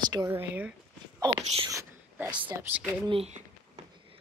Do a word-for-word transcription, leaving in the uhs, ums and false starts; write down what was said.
Store right here. Oh, that step scared me.